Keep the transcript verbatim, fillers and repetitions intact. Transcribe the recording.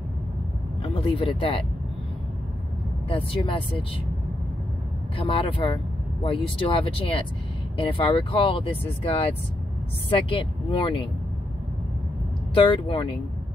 I'm gonna leave it at that. That's your message. Come out of her while you still have a chance. And if I recall, this is God's second warning, third warning.